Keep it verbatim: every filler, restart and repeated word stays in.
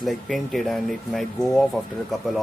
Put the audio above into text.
Like painted and it might go off after a couple of.